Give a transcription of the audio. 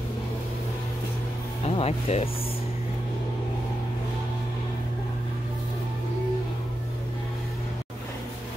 I like this.